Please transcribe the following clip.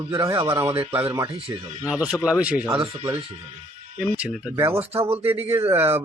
ধূপঝোড়া হয়ে আবার আমাদের ক্লাবের মাঠেই শেষ হবে। আদর্শ ক্লাবে শেষ হবে। আদর্শ ক্লাবেই শেষ হবে। এমনি এটার জন্য। ব্যবস্থা বলতে এদিকে।